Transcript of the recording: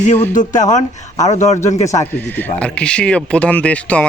নিজে উদ্যোক্তা হন, আরও 10 জনকে চাকরি দিতে পারে। আর কৃষি প্রধান দেশ তো।